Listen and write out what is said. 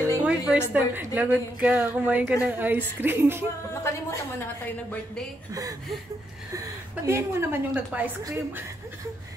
Uy, first time. Lagot ka. Kumain ka ng ice cream. Nakalimutan mo na tayo nag-birthday. Batiin mo naman yung nagpa-ice cream.